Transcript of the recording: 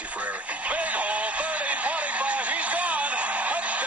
For Eric. Big hole, 30, 25, he's gone. Touchdown.